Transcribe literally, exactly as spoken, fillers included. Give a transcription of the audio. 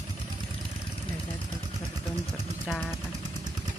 Ada dokter untuk bicara.